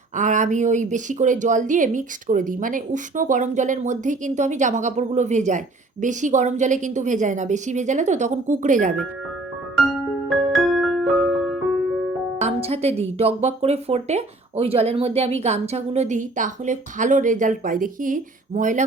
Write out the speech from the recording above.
আর আমি ওই বেশি করে জল দিয়ে মিক্সড করে দিই, মানে উষ্ণ গরম জলের মধ্যেই কিন্তু আমি জামা কাপড়গুলো ভেজাই, বেশি গরম জলে কিন্তু ভেজাই না, বেশি ভেজালে তো তখন কুকড়ে যাবে। গামছাতে দিই, টকবক করে ফোটে, ওই জলের মধ্যে আমি গামছাগুলো দিই, তাহলে ভালো রেজাল্ট পাই। দেখি ময়লা।